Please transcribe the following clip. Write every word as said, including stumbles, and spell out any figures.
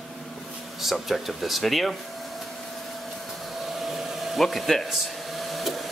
Subject of this video. Look at this.